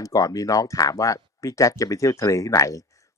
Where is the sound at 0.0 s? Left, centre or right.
Left.